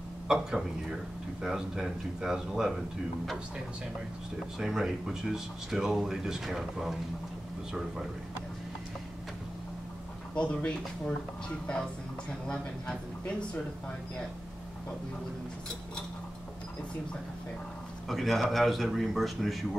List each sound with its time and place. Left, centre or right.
0.3 s speech: centre
4.6 s speech: centre
10.3 s speech: centre
18.0 s speech: centre